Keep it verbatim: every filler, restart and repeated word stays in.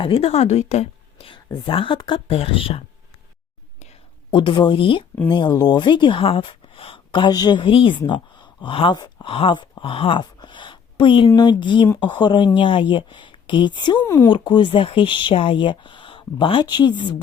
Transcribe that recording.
Відгадуйте. Загадка перша. У дворі не ловить гав, каже грізно: гав, гав, гав. Пильно дім охороняє, кицю Мурку захищає, бачить з.